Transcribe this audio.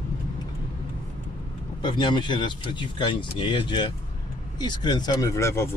Upewniamy się, że z przeciwka nic nie jedzie i skręcamy w lewo w